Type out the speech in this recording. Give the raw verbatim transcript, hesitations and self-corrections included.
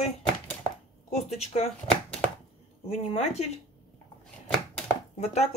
Косточка, выниматель. Вот так.